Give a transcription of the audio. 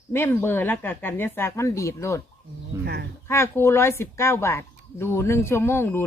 เมมเบอร์แล้วก็กัญญาศักดิ์มันดีดโลด ค่ะ ค่าครู119 บาท ดู1 ชั่วโมงดู